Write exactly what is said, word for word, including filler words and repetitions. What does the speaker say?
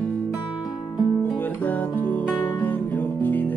Ho guardato negli occhi.